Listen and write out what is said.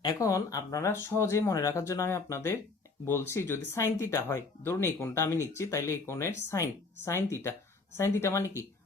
এখন আপনারা সহজে মনে রাখার জন্য আমি আপনাদের বলছি, যদি সাইন থিটা হয়, ধরুন এই কোণটা আমি নিচ্ছি, তাইলে এই কোণের sine theta, sine theta মানে কি?